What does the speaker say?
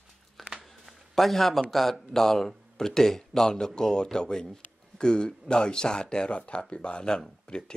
បញ្ហាបង្កើតដល់ប្រទេសដល់នគរទៅវិញ គឺដោយសារតែរដ្ឋាភិបាលហ្នឹងប្រៀបធៀប។